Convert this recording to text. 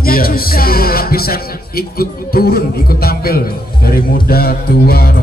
Iya, seluruh lapisan ikut turun, ikut tampil dari muda, tua.